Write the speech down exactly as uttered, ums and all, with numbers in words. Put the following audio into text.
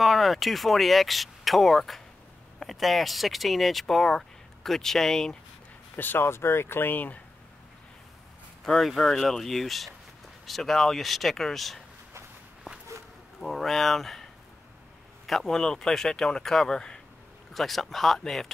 On a two forty X Torque, right there, sixteen inch bar, good chain. This saw's very clean, very, very little use. Still got all your stickers all around. Got one little place right there on the cover. Looks like something hot may have